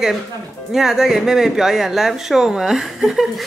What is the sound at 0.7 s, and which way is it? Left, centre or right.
Speech, centre.